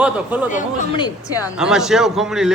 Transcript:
તો ખોલો તો હું ખમણી જ છે અંદર. આમાં સેવ ખમણી.